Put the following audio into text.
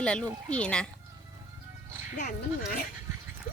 เหรอลูกพี่นะ ย่านมันหงาย